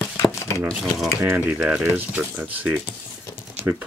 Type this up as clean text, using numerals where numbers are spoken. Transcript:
I don't know how handy that is, but let's see. If we